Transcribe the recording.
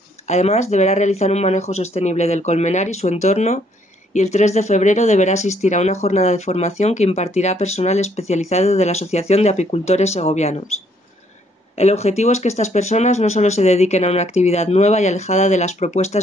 Además, deberá realizar un manejo sostenible del colmenar y su entorno, y el 3 de febrero deberá asistir a una jornada de formación que impartirá personal especializado de la Asociación de Apicultores Segovianos. El objetivo es que estas personas no solo se dediquen a una actividad nueva y alejada de las propuestas.